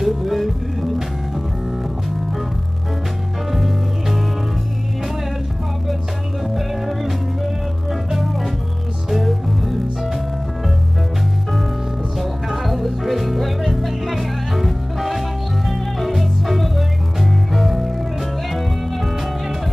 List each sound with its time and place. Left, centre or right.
0.0 s music: centre
3.5 s music: centre
6.5 s music: centre
12.2 s music: centre